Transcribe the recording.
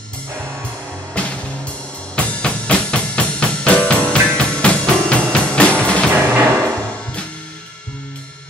(no speech)